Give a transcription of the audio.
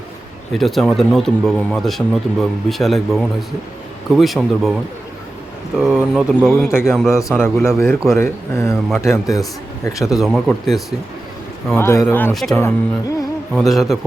এটা হচ্ছে আমাদের নতুন ভবন, মাদ্রাসার নতুন ভবন, বিশাল এক ভবন হয়েছে, খুবই সুন্দর ভবন। তো নতুন ভবন থেকে আমরা চারাগুলা বের করে মাঠে আনতে আসছি, একসাথে জমা করতে এসেছি। আমাদের অনুষ্ঠান আমাদের সাথে।